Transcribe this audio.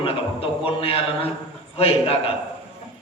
नका, फक्त कोण नाही आला ना. होय काका.